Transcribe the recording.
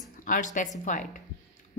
are specified.